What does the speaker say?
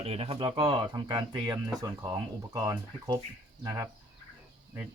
อื่นนะครับเราก็ทำการเตรียมในส่วนของอุปกรณ์ให้ครบนะครับ ใน